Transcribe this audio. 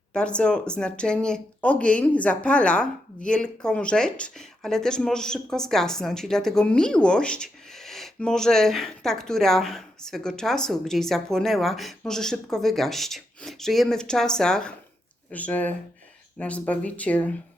Bardzo znaczenie, ogień zapala wielką rzecz, ale też może szybko zgasnąć. I dlatego miłość może ta, która swego czasu gdzieś zapłonęła, może szybko wygaść. Żyjemy w czasach, że nasz Zbawiciel